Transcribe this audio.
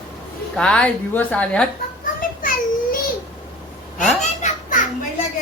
काय दिवस आले, हट. हा? मुंबईला.